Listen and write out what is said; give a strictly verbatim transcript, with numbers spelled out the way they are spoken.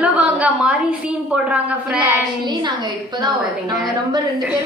வாங்க மாதிரி சீன் போடுறாங்க ஃப்ரெண்ட்ஸ். ஆக்சுவலி நாங்க இப்பதான் நாங்க ரொம்ப ரெண்டு பேரும்.